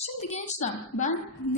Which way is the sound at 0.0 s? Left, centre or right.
Centre.